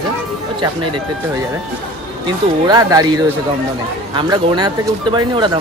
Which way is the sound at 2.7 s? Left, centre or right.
Centre.